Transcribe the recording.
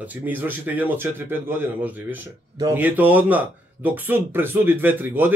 Znači, mi izvršitelj idemo 4-5 godina, možda i više. Dobro. Nije to odmah. Dok sud presudi 2-3 godine,